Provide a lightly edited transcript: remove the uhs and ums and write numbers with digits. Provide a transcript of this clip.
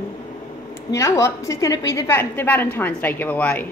You know what? This is going to be the Valentine's Day giveaway.